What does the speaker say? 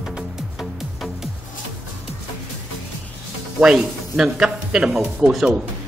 Quay nâng cấp cái đồng hồ Koso.